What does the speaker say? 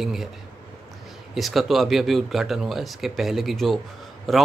है। इसका तो अभी अभी उद्घाटन हुआ है, इसके पहले की जो।